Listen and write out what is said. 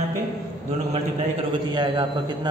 पे दोनों को मल्टीप्लाई करोगे तो ये आएगा आपका कितना।